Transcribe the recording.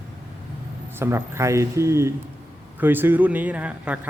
สำหรับใครที่ เคยซื้อรุ่นนี้นะฮะราคา